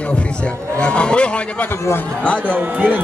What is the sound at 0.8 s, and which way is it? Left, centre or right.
Speech, centre.